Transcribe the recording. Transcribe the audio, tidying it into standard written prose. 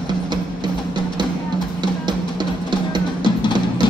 (no speech)